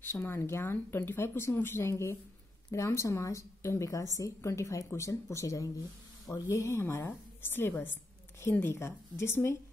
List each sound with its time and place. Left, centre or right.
0.0 s a woman's voice: left